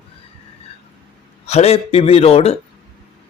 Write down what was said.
ಹಳೆ PB road.